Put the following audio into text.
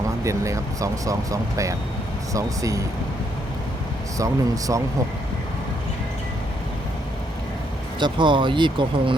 เด่นเลยครับ 22 28 24 21 26 เจ้าพ่อยี่โกฮง